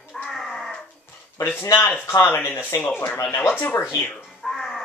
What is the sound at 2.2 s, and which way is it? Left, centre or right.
Speech, left.